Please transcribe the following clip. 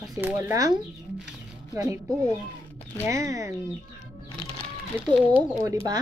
Kasi walang ganito. Yan. Ito oh, di ba?